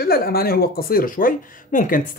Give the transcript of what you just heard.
للأمانة هو قصير شوي، ممكن.